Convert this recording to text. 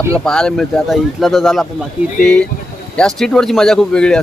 आपल्याला पाहायला मिळते. आता इथला तर झाला, पण बाकी इथे या स्ट्रीटवरची मजा खूप वेगळी असते.